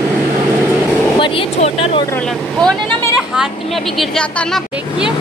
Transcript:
पर ये छोटा road roller phone है ना मेरे हाथ में अभी गिर जाता ना। देखिए।